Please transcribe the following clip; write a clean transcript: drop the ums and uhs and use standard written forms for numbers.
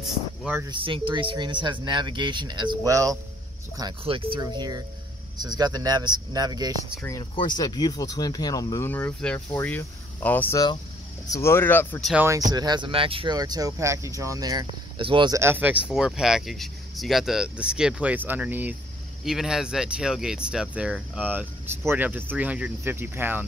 Larger Sync 3 screen. This has navigation as well. So kind of click through here. So it's got the navigation screen. Of course, that beautiful twin panel moonroof there for you also. It's loaded up for towing, so it has a max trailer tow package on there, as well as the FX4 package. So you got the skid plates underneath. Even has that tailgate step there, supporting up to 350 pounds.